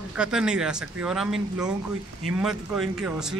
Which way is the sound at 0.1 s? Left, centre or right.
Centre.